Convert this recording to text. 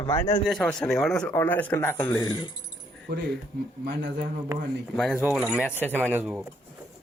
Minus নিয়ে সমস্যা নেই, অনার্স স্কোর না কমলে হলো। ওরে, মাইনাস এখনো বহায় নাকি? মাইনাস পাবো না, ম্যাচ শেষে মাইনাস পাবো।